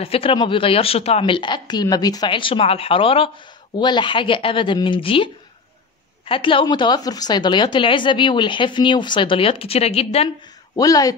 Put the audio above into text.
على فكرة ما بيغيرش طعم الأكل، ما بيتفاعلش مع الحرارة ولا حاجة ابدا من دي. هتلاقوه متوفر في صيدليات العزبي والحفني وفي صيدليات كتيرة جدا. واللي.